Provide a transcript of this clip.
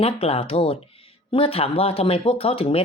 นักกล่าวโทษ เมื่อถามว่าทำไมพวกเขาถึงไม่